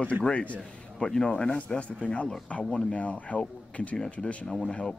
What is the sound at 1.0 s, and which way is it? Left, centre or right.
Speech, centre.